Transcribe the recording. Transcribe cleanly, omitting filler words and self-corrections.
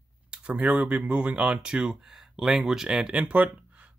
From here, we'll be moving on to language and input.